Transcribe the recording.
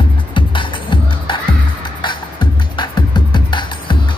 (no speech)